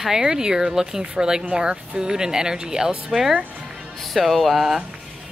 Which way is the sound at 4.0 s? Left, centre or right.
Centre.